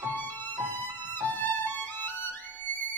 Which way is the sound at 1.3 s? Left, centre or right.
Left.